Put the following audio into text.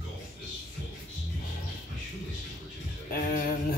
And